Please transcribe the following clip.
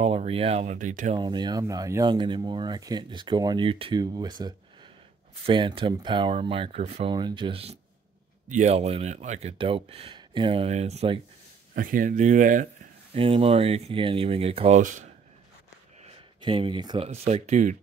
All of reality telling me I'm not young anymore. I can't just go on YouTube with a phantom power microphone and just yell in it like a dope. You know, it's like, I can't do that anymore. You can't even get close. Can't even get close. It's like, dude,